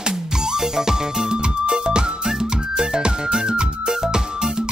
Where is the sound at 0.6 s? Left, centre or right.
Centre.